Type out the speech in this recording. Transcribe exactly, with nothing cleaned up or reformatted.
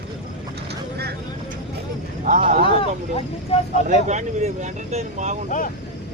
రేపు ఎంటర్టైన్ బాగుంటుంది.